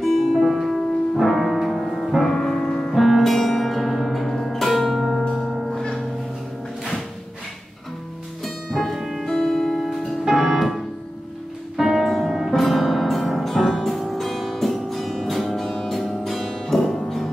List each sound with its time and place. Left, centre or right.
0.0 s music: centre
0.6 s music: centre
5.7 s music: centre
8.5 s music: centre
9.2 s music: centre
9.8 s music: centre